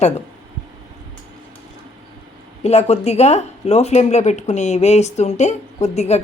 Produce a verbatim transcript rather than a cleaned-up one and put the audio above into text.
ఇలా కొద్దిగా లో ఫ్లేమ్లో పెట్టుకుని వేయిస్తూ ఉంటే కొద్దిగా.